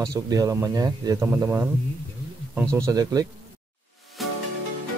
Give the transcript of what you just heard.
Masuk di halamannya ya teman-teman. Langsung saja klik.